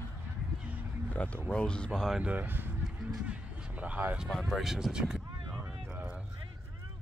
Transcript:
Got the roses behind us. Some of the highest vibrations that you could, you know, and.